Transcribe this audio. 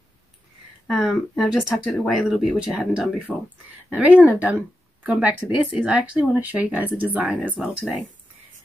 And I've just tucked it away a little bit, which I hadn't done before. And the reason I've gone back to this is I actually want to show you guys a design as well today.